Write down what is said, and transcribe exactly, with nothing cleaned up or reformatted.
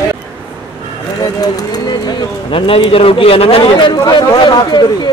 अनन्या जी जरा रुकिए, अनन्या जी।